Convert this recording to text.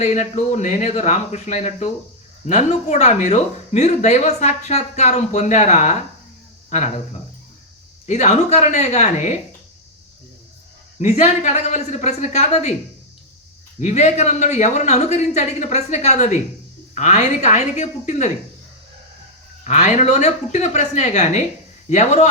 అయినట్లు, నేనేదో రామకృష్ణులైనట్టు నన్ను కూడా మీరు దైవ సాక్షాత్కారం పొందారా అని అడుగుతున్నారు. ఇది అనుకరణే కానీ నిజానికి అడగవలసిన ప్రశ్న కాదది. వివేకానందుడు ఎవరిని అనుకరించి అడిగిన ప్రశ్న కాదది. ఆయనకే పుట్టింది. ఆయనలోనే పుట్టిన ప్రశ్నే కానీ ఎవరో.